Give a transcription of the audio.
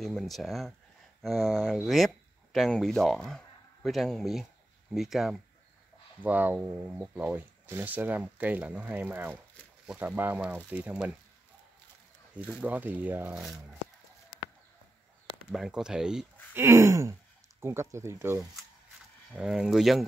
Thì mình sẽ ghép trang mỹ đỏ với trang mỹ cam vào một loại thì nó sẽ ra một cây là nó hai màu hoặc là ba màu tùy theo mình. Thì lúc đó thì bạn có thể cung cấp cho thị trường, người dân.